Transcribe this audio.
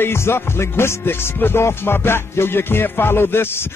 Razor, linguistics, split off my back, yo, you can't follow this.